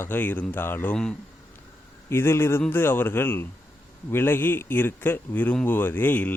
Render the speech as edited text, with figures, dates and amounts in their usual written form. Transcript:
இருந்தாலும் இதிலிருந்து அவர்கள் விலகி இருக்க விரும்புவதே இல்லை.